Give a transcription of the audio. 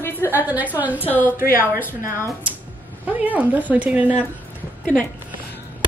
Be at the next one until 3 hours from now. Oh yeah, I'm definitely taking a nap. Good night.